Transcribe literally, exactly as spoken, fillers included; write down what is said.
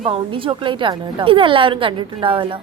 Bounty chocolate ആണ് കേട്ടോ. ഇതെല്ലാവരും കണ്ടിട്ടുണ്ടാവല്ലോ.